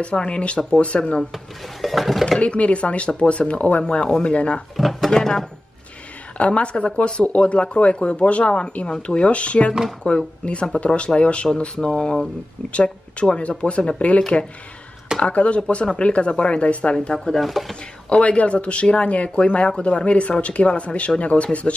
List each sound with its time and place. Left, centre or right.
0.0 s speech: left
1.3 s speech: centre
2.4 s speech: left
4.7 s drawer open or close: centre
5.1 s speech: centre
6.3 s speech: left
12.7 s speech: left
17.3 s speech: centre
18.2 s speech: left